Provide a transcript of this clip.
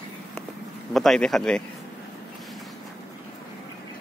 Batai te khat ve.